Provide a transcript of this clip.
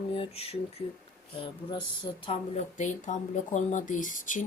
Çünkü burası tam blok değil. Tam blok olmadığı için.